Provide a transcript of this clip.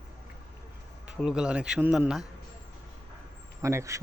ফুলগুলো অনেক সুন্দর না? অনেক।